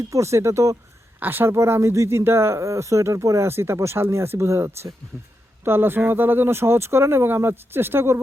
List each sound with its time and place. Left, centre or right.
0.1 s speech: right
1.2 s speech: right
1.5 s speech: right